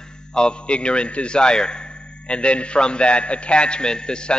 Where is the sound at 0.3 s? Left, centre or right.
Left.